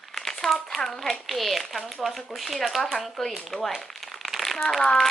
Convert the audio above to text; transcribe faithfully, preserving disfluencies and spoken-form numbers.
ชอบทั้งแพ็กเกจทั้งตัวสกุชชี่แล้วก็ทั้งกลิ่นด้วย น่ารัก